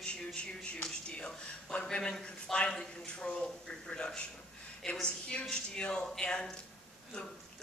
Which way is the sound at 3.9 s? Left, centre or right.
Left.